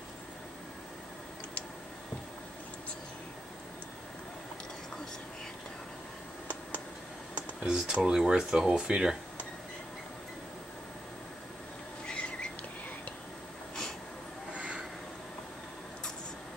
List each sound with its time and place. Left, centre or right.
7.6 s speech: centre
12.1 s rodents: centre
14.6 s a sound: centre